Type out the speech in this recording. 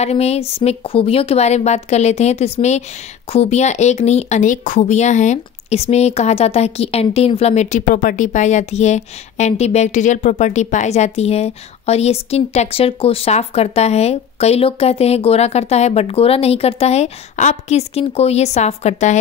बारे में, इसमें खूबियों के बारे में बात कर लेते हैं तो इसमें खूबियाँ एक नहीं अनेक खूबियाँ हैं। इसमें कहा जाता है कि anti inflammatory property पाई जाती है, anti bacterial property पाई जाती है और ये स्किन टेक्सचर को साफ़ करता है। कई लोग कहते हैं गोरा करता है, बट गोरा नहीं करता है, आपकी स्किन को ये साफ़ करता है।